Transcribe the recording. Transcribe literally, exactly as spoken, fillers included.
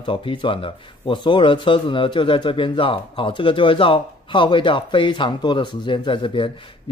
走 P 转了，我所有的车子呢就在这边绕，好，这个就会绕耗费掉非常多的时间在这边。